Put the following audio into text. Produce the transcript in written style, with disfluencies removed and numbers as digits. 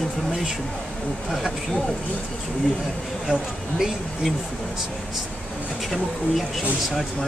Information, or perhaps you have influenced, or you have helped me influence a chemical reaction inside my